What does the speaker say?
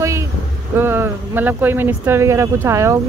कोई मतलब कोई मिनिस्टर वगैरह कुछ आया होगी।